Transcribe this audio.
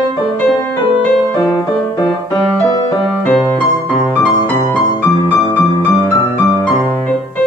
(no speech)